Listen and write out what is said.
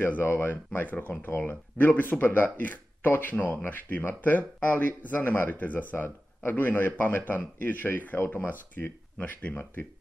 Za ovaj microcontroller. Bilo bi super da ih točno naštimate, ali zanemarite za sad. Arduino je pametan i će ih automatski naštimati.